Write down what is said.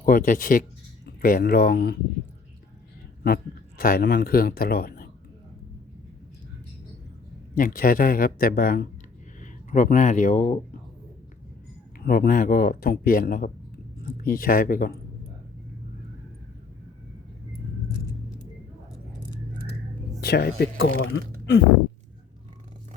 ก็จะเช็คแหวนรอง น็อตสายน้ำมันเครื่องตลอด ยังใช้ได้ครับแต่บาง รอบหน้าเดี๋ยว รอบหน้าก็ต้องเปลี่ยนแล้วครับ พี่ใช้ไปก่อน ใช้ไปก่อน